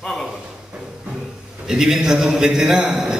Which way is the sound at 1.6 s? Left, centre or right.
Centre.